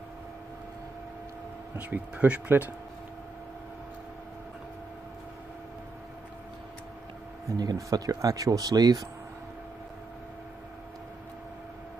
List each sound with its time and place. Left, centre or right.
1.8 s speech: right
7.4 s speech: right